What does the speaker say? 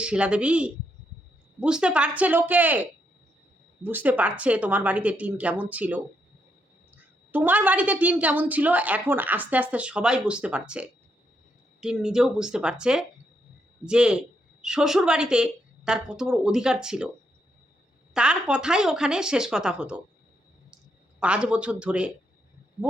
শিলাদেবী, বুঝতে পারছে লোকে, বুঝতে পারছে তোমার বাড়িতে টিন কেমন ছিল, তোমার বাড়িতে টিন কেমন ছিল এখন আস্তে আস্তে সবাই বুঝতে পারছে। টিন নিজেও বুঝতে পারছে যে শ্বশুর বাড়িতে তার কত বড় অধিকার ছিল, তার কথাই ওখানে শেষ কথা হতো। 5 বছর ধরে।